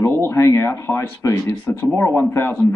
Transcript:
All hang out high speed. It's the Temora 1000.